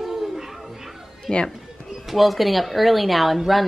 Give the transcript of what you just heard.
Yeah. Will's getting up early now and run.